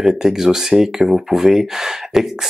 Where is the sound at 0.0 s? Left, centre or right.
Centre.